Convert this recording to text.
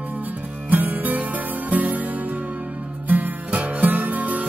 (no speech)